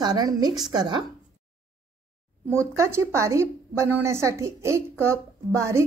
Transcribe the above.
सारण मिक्स करा. मोदकाची पारी बनवण्यासाठी 1 कप बारीक.